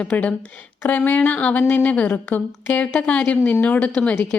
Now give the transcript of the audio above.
പ്പെടും. ക്രമേണ അവൻ നിന്നെ വെറുക്കും. കേട്ട കാര്യം നിന്നോടൊത്തു മരിക്കും.